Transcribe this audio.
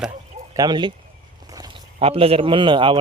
काय म्हणली? आपलं जर म्हणणं आवड.